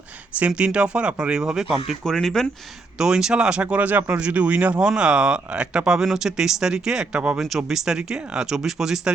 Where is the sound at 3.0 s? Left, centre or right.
Centre.